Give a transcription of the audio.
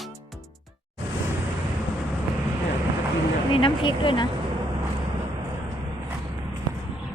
เนี่ยจะกินเนี่ย มีน้ำพริกด้วยนะ